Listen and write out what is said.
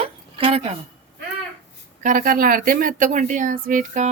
కరకర కరకరలాడితే మెత్తగుంటాయా స్వీట్.